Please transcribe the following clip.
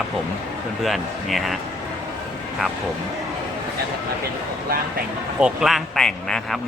ผมเพื่อนๆเนี่ยฮะ ครับผม จะมาเป็นอกล่างแต่ง อกล่างแต่งนะครับ